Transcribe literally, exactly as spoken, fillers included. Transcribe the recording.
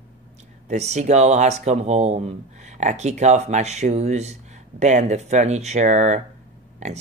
The seagull has come home. I kick off my shoes, bend the furniture, and